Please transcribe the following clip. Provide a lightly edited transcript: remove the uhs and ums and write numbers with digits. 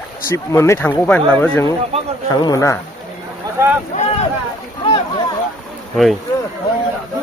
शिब मोननै थांगौबाय होनब्लाबो जों थांनो मोना। है।